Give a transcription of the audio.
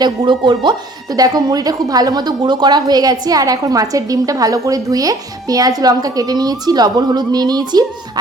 গুঁড়ো করব। তো দেখো মুড়িটা খুব ভালো মতো গুঁড়ো করা হয়ে গেছে। আর এখন মাছের ডিমটা ভালো করে ধুয়ে পেঁয়াজ লঙ্কা কেটে নিয়েছি, লবণ হলুদ নিয়ে নিয়েছি।